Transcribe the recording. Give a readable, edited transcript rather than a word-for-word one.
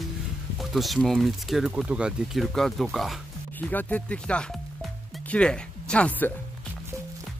今年も見つけることができるかどうか。日が照ってきた。綺麗、チャンス。